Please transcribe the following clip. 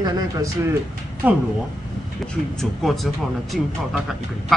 的那个是凤螺，去煮过之后呢，浸泡大概一个礼拜。